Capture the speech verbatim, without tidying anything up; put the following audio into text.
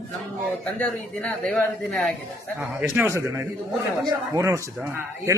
ನಮ್ಮ ತಂದೆಯವರು ಈ ದಿನ ದೈವಾರಾಧನೆ ಆಗಿದೆ ಸರ್. ಹಾಂ ಹಾಂ ಎಷ್ಟನೇ ವರ್ಷದ ಅಣ್ಣ ಇದು? ಇದು ಮೂರನೇ ವರ್ಷ. ಮೂರನೇ ವರ್ಷದ. ಹಾ, ಈ.